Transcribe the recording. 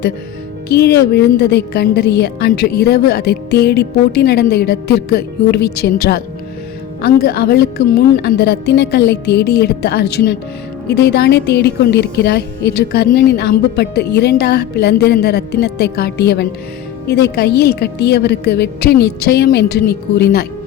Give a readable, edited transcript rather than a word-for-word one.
கீழே விழுந்ததை கண்டறிய அன்று இரவு அதை தேடி போட்டி நடந்த இடத்திற்கு யூர்வி சென்றாள். அங்கு அவளுக்கு முன் அந்த ரத்தினக்கல்லை தேடி எடுத்த அர்ஜுனன், இதைதானே தேடிக்கொண்டிருக்கிறாய் என்று கர்ணனின் அம்பு பட்டு இரண்டாக பிளந்திருந்த ரத்தினத்தை காட்டியவன், இதை கையில் கட்டியவருக்கு வெற்றி நிச்சயம் என்று நீ கூறினாய்.